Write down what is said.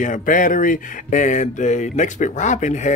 Battery, and the Nextbit Robin